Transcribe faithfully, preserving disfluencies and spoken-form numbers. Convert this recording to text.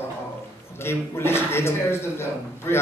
Okay, وليش Tears them down.